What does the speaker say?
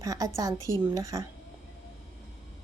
พระอาจารย์ทิมนะคะ